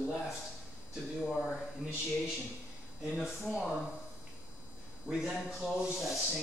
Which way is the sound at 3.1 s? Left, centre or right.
Centre.